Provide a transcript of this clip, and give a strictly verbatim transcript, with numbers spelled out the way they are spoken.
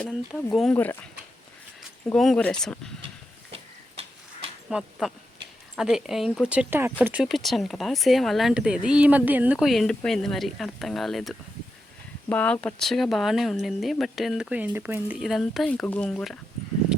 ఇదంతా గోంగూర, గోంగూరసం మొత్తం. అదే ఇంకో చెట్టు అక్కడ చూపించాను కదా, సేమ్ అలాంటిదే ఇది. ఈ మధ్య ఎందుకో ఎండిపోయింది, మరి అర్థం కాలేదు. బాగా పచ్చగా బాగానే ఉండింది, బట్ ఎందుకో ఎండిపోయింది. ఇదంతా ఇంకా గోంగూర.